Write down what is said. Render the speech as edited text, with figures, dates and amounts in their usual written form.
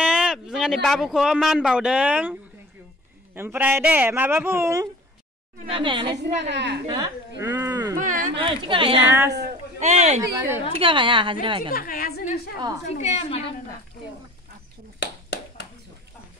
जोंहानि बाबुखौ मान बावदों। ओमफ्राय दे माबा बुं। थिखा गाया हाजिरा गायगोन।